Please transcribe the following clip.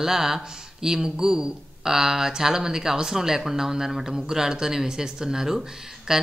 ఈ ముగ్గు చాలామందికి అవసరం లేకుండా ఉందన్నమాట. ముగ్గురాళ్ళతోనే వేసేస్తున్నారు. కానీ.